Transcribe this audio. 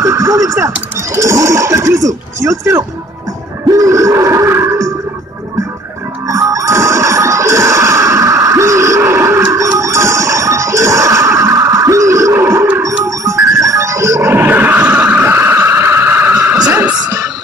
攻撃だ。攻撃が来るぞ、気をつけろ。チャンス。